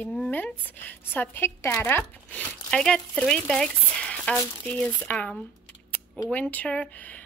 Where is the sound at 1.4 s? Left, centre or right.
Left.